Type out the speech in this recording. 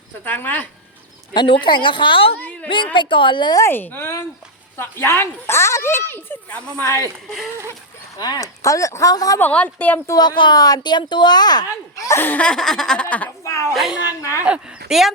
สตางค์มา อ่ะหนูแข่งกับเขาวิ่งไปก่อนเลย หนึ่งสองยัง อ้าวพี่ กลับมาใหม่มา เขาบอกว่าเตรียมตัวก่อน เตรียมตัว ยังเดี๋ยวฟาวให้นั่งนะ เตรียม